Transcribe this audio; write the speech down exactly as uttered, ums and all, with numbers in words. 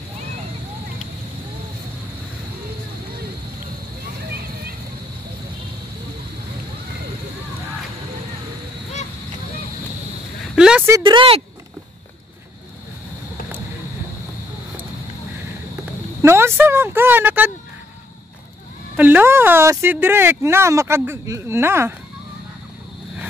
Hala, si Drake! Noon sa man ka, nakad... Hala, si Drake na, makag... Na.